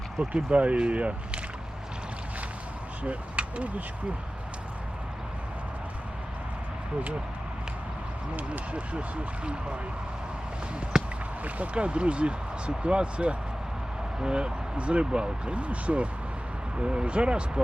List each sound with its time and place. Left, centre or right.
0.2 s speech: right
3.0 s speech: right
8.7 s speech: right
10.9 s a sound: centre
11.4 s speech: right